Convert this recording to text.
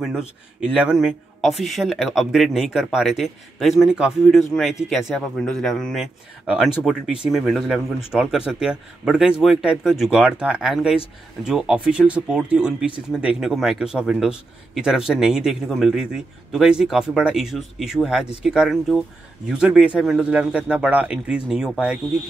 Windows 11 में official upgrade नहीं कर पा रहे थे। गाइस मैंने काफ़ी वीडियोस बनाई थी कैसे आप विंडोज़ 11 में अनसपोर्टेड पीसी में विंडोज़ 11 को इंस्टॉल कर सकते हैं, बट गाइस वो एक टाइप का जुगाड़ था। एंड गाइस जो ऑफिशियल सपोर्ट थी उन पीसीस में देखने को माइक्रोसॉफ्ट विंडोज़ की तरफ से नहीं देखने को मिल रही थी। तो गाइस ये काफ़ी बड़ा इशू है जिसके कारण जो यूज़र बेस है विंडोज़ 11 का इतना बड़ा इंक्रीज़ नहीं हो पाया, क्योंकि।